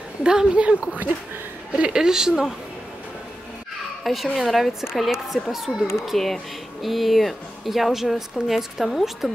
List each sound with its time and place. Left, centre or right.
0.2 s a woman's voice: centre
4.0 s a woman's voice: centre
6.1 s a woman's voice: centre